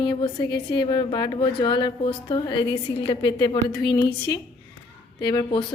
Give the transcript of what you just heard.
নিয়ে বসে গেছি, এবার বাটবো জল আর পোস্ত। এদিকে শিলটা পেতে পরে ধুয়ে নিয়েছি। তো এবার পোস্ত।